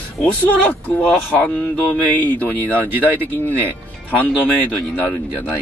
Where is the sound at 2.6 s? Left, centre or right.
Right.